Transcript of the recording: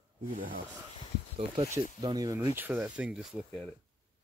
Look at the house. Don't touch it. Don't even reach for that thing. Just look at it.